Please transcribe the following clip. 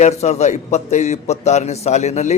2025-26ನೇ ಸಾಲಿನಲ್ಲಿ.